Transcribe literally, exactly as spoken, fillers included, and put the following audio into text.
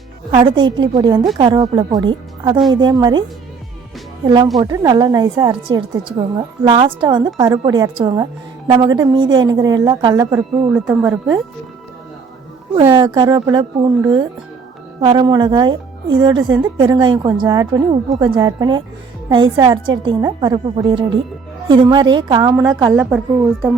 அடுத்த இட்லி பொடி வந்து கருவேப்பிலை பொடி. அதுவும் இதே மாதிரி எல்லாம் போட்டு நல்லா நைஸாக அரைச்சி எடுத்து வச்சுக்கோங்க. லாஸ்ட்டாக வந்து பருப்பு பொடி அரைச்சிக்கோங்க. நம்மக்கிட்ட மீதி இருக்கிற எல்லாம் கடலப்பருப்பு, உளுத்தம் பருப்பு, கருவேப்பிலை, பூண்டு, வரமிளகாய், இதோடு சேர்ந்து பெருங்காயம் கொஞ்சம் ஆட் பண்ணி, உப்பு கொஞ்சம் ஆட் பண்ணி நைஸாக அரைச்சி எடுத்திங்கன்னா பருப்பு பொடி ரெடி. இது மாதிரி காமனாக கடலப்பருப்பு, உளுத்தம்.